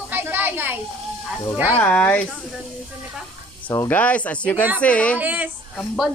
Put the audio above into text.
So guys, as you can see, Kamban.